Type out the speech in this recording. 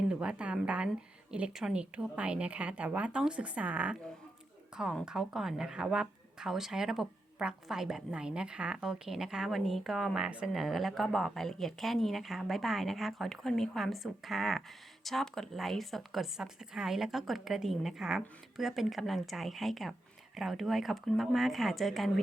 หรือว่าตามร้านอิเล็กทรอนิกส์ทั่วไปนะคะ แต่ว่าต้องศึกษา ของเขาก่อนนะคะว่าเขาใช้ระบบปลั๊กไฟแบบไหนนะคะ โอเคนะคะ วันนี้ก็มาเสนอแล้วก็บอกรายละเอียดแค่นี้นะคะ บ๊ายบายนะคะ ขอให้ทุกคนมีความสุขค่ะ ชอบกดไลค์สดกด Subscribe แล้วก็กดกระดิ่งนะคะ เพื่อเป็นกำลังใจให้กับเราด้วยขอบคุณมากๆค่ะ เจอกัน